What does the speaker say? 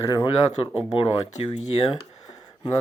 Регулятор оборотів є. У нас.